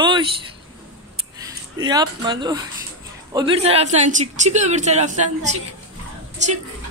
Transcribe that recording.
Doğuş. Yapma Doğuş. Öbür taraftan çık. Çık öbür taraftan çık. Çık.